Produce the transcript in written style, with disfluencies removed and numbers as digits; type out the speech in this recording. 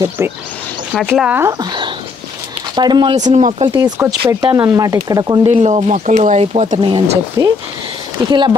చెప్పి అట్లా పడి మొలిసిన మొక్కలు తీసుకొచ్చి పెట్టాను అనమాట. ఇక్కడ కుండీల్లో మొక్కలు అయిపోతున్నాయి అని చెప్పి ఇక ఇలా.